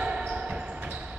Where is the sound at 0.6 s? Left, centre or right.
Right.